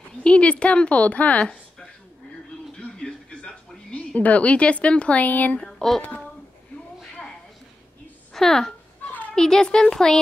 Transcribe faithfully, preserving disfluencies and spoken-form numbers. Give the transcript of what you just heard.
He just tumbled, huh? But we've just been playing. Oh. Huh. He just been playing.